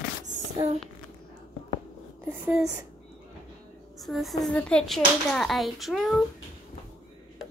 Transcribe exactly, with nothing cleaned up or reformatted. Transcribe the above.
So this is so this is the picture that I drew.